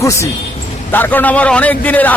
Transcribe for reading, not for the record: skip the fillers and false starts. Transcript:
খুশি, তার কারণ আমার অনেক দিনের।